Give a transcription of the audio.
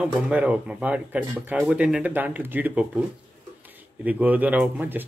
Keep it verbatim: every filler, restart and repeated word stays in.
బొంబాయి రవ్వ ఉప్మా. కాకపోతే ఏంటంటే దాంట్లో జీడిపప్పు, ఇది గోధుమ రవ్వ ఉప్మా. జస్ట్.